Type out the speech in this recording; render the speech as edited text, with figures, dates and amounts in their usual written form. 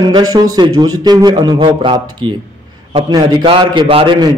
संघर्षों से जूझते हुए अनुभव प्राप्त किए। अपने अधिकार के बारे में।